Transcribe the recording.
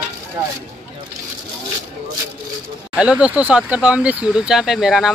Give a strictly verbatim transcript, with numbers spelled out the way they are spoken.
Hello दोस्तों, स्वागत करता हूँ अपने यूट्यूब चैनल पे। मेरा नाम।